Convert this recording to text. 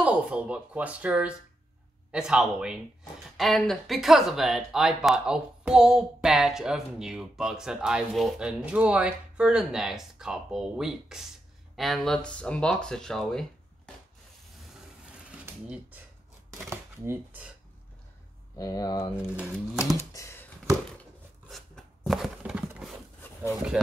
Hello, fellow book questers. It's Halloween, and because of it, I bought a whole batch of new books that I will enjoy for the next couple weeks. And let's unbox it, shall we? Yeet, yeet, and yeet. Okay.